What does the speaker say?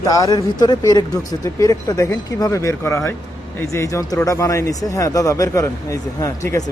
তারের ভিতরে পেরেক ঢুকছে, তো পেরেকটা দেখেন কিভাবে বের করা হয়। এই যে এই যন্ত্রটা বানাই নিছে। হ্যাঁ দাদা বের করেন, এই যে, হ্যাঁ ঠিক আছে।